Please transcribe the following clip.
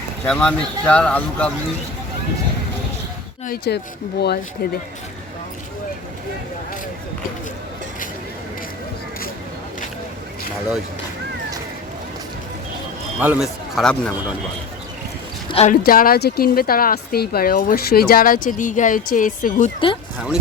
শ্যামা mixture, আলু কাবলি। হয়েছে বোয়াল খেতে। ভালো হয়েছে, ভালো, বেশ খারাপ না, মোটামুটি ভালো। আর যারা হচ্ছে কিনবে তারা আসতেই পারে অবশ্যই, যারা হচ্ছে দীঘায় হচ্ছে এসে ঘুরতে। হ্যাঁ, উনি।